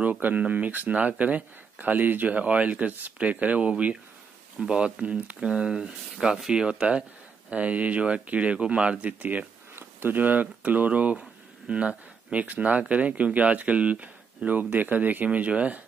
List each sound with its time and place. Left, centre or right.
0.0 s speech: right
9.8 s speech: right